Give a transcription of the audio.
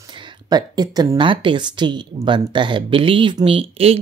पर इतना टेस्टी बनता है, बिलीव मी, एक।